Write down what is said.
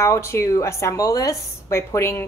How to assemble this by putting